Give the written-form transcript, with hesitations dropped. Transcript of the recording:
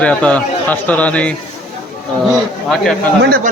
आता फास्टर आणि आक्या खाना.